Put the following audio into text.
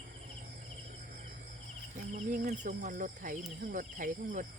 ยังบ่มีเงินส่งฮอดรถไถนี่ ทั้งรถไถทั้งรถ